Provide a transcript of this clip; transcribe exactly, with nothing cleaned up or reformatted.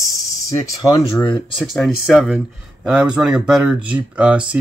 six hundred, six ninety-seven, and I was running a better G, uh, C.